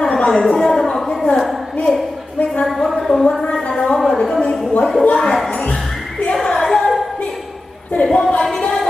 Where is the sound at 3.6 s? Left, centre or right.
Centre.